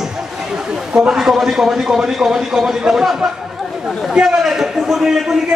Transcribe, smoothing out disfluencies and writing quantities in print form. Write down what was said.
Kabaddi kabaddi kabaddi kabaddi kabaddi kabaddi kabaddi. के गरेको कुकुरले पनि के?